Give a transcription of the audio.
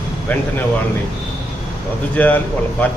వెంటనే వాళ్ళని రద్దు చేయాలి. వాళ్ళ పార్టీ.